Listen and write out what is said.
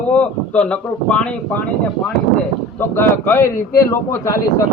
તો નકરું પાણી પાણી ને પાણી છે, તો કઈ રીતે લોકો ચાલી શકે?